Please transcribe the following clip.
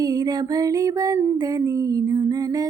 ಬಳಿ ಬಂದ ನೀನು.